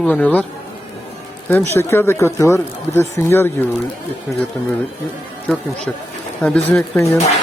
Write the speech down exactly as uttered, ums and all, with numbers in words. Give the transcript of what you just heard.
Kullanıyorlar. Hem şeker de katıyorlar, bir de sünger gibi bu ekmek zaten böyle çok yumuşak. Yani bizim ekmeğin yanı.